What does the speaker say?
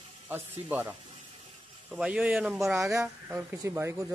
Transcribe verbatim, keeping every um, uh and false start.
अस्सी बारह। तो भाइयों ये नंबर आ गया, अगर किसी भाई को।